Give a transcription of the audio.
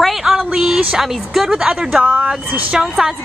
Great on a leash. He's good with other dogs. He's shown signs of